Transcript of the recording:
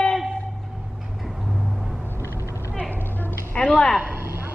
And left.